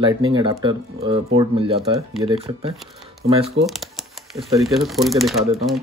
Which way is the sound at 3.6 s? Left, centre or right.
Centre.